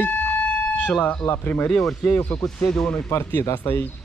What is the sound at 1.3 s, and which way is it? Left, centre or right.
Speech, left.